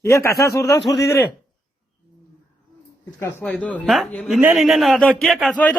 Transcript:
ಏನ್ ಕಸ ಸುರ್ದಂಗ್ ಸುರ್ದಿದ್ರಿ? ಇದು ಕಸವ ಇದು. ಹಾ? ಇನ್ನೇನು ಅದು ಅಕ್ಕಿ ಕಸ ಇದು.